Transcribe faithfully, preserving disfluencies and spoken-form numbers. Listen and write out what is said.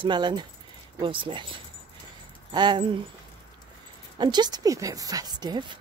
Watermelon Will Smith. Um, and just to be a bit festive,